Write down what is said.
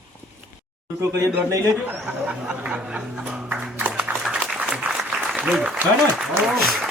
છૂટો કરીએ, દોઢ લઈ લેજો. લઈ જાઓ. હા ને?